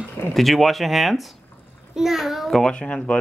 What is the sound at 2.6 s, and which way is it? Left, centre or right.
Speech, centre.